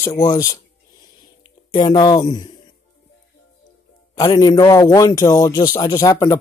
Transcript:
It was. And I didn't even know I won till I just happened to